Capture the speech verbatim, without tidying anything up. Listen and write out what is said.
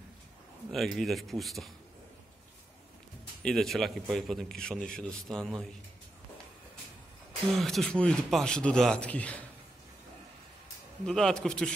Jak widać, pusto. Idę cielaki poje, potem kiszony się dostaną i... Ach, ktoś mówi, to patrzę dodatki. Dodatków tu już.